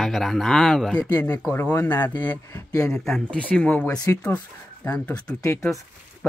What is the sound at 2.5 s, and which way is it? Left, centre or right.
Speech, left.